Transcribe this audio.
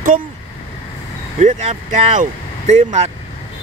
Cúm, huyết áp cao, tim mạch.